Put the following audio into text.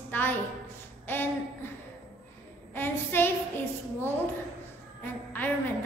Die and save his world, and Iron Man.